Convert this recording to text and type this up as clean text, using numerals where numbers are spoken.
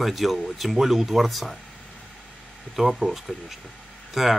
Делала, тем более у дворца. Это вопрос, конечно. Так.